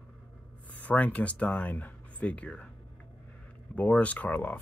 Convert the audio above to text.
Frankenstein figure. Boris Karloff.